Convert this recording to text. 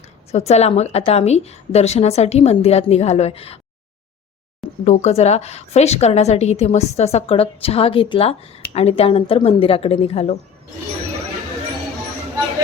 So चला मग, आता आम्ही दर्शनासाठी मंदिरात निघालो आहे. डोकं जरा फ्रेश करण्यासाठी इथे मस्त असा कडक चहा घेतला आणि त्यानंतर मंदिराकडे निघालो.